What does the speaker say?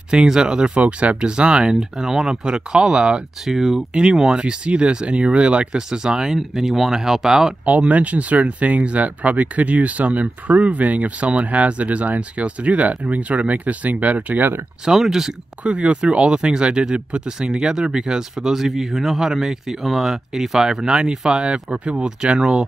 things that other folks have designed. And I want to put a call out to anyone. If you see this and you really like this design and you want to help out, I'll mention certain things that probably could use some improving if someone has the design skills to do that, and we can sort of make this thing better together. So I'm going to just quickly go through all the things I did to put this thing together, because for those of you who know how to make the UMMA 85 or 95, or people with general